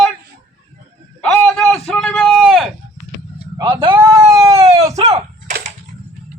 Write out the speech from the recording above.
কাঁধে অস্ত্র নিবে, কাঁধে অস্ত্র।